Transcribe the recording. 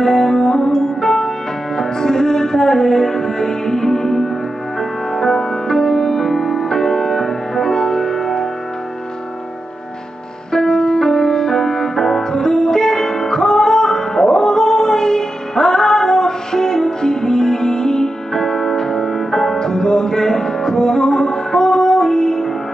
も伝えたい。届けこの想い、あの日の君に。届けこの想い。